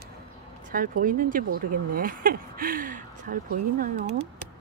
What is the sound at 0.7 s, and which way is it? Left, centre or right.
Speech, right.